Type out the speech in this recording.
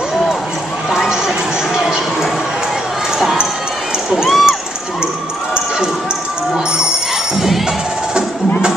You have 5 seconds to catch your breath. 5, 4, 3, 2, 1.